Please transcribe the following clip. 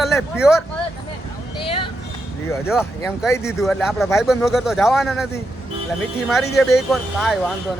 એટલે પ્યોર લ્યો જો, એમ કહી દીધું એટલે આપણે ભાઈબંધ વગર તો જવાના નથી. એટલે મીઠી મારી દે બે એક વાર, કાંઈ વાંધો નહીં.